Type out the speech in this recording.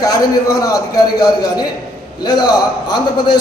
కార్యనిర్వహణ అధికారి గారు కానీ లేదా ఆంధ్రప్రదేశ్.